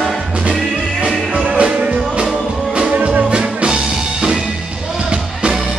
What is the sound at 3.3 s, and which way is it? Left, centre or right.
Music, right.